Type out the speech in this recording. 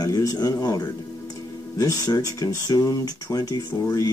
Values unaltered. This search consumed 24 years.